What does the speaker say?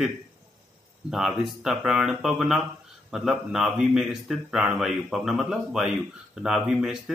नाभिस्थ प्राण पवना मतलब नाभि में स्थित प्राणवायु, पवना मतलब वायु, तो नाभि में स्थित।